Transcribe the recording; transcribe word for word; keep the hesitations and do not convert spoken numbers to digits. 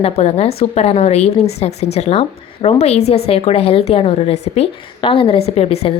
இருந்தால் போதுங்க, சூப்பரான ஒரு ஈவினிங் ஸ்நாக்ஸ் செஞ்சிடலாம். ரொம்ப ஈஸியாக செய்யக்கூட ஹெல்த்தியான ஒரு ரெசிபி. வாங்க அந்த ரெசிபி எப்படி செய்யறது.